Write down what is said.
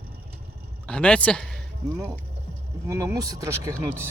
Гнеться? Ну, воно мусить трошки гнутися.